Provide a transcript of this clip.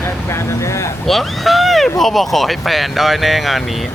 ว้ายพ่อบอกขอให้แฟนได้แน่งานนี้